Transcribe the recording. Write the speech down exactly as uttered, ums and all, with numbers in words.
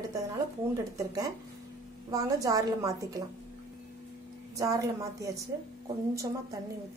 எடுத்ததுனால பூண்டு எடுத்திருக்கேன். வாங்க ஜாரில் மாற்றிக்கலாம். ஜாரில் மாற்றியாச்சு. கொஞ்சமாக தண்ணி ஊற்றி.